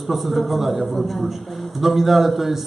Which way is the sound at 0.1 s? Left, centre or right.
Centre.